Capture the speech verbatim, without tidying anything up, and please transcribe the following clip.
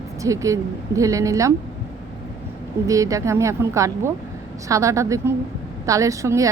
ছেঁকে ঢেলে নিলাম। দিয়ে এটাকে আমি এখন কাটবো। সাদাটা দেখুন তালের সঙ্গে।